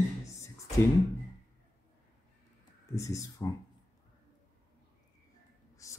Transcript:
16. This is 4.